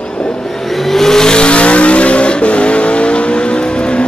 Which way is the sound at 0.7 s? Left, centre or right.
Centre.